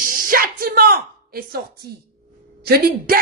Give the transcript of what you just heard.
Châtiment est sorti. Je dis.